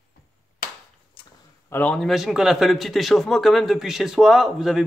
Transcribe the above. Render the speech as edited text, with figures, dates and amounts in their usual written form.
Alors on imagine qu'on a fait le petit échauffement quand même depuis chez soi. Vous avez